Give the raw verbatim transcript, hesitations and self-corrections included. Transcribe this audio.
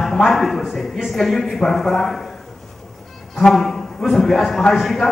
हमारे की ओर से इस कलयुग की परंपरा में हम उस व्यास महर्षि का।